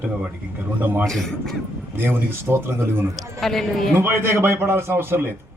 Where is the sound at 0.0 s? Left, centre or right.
Right.